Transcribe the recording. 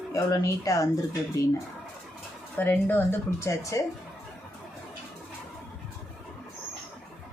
எவ்வளோ நீட்டாக வந்திருக்கு அப்படின்னு. இப்போ ரெண்டும் வந்து பிடிச்சாச்சு.